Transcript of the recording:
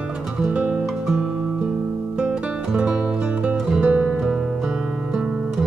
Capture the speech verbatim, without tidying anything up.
(no speech)